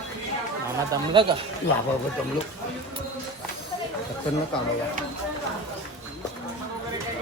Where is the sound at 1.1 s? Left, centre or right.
Centre.